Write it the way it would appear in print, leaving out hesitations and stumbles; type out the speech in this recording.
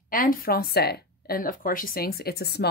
and Français. And of course she sings It's a Small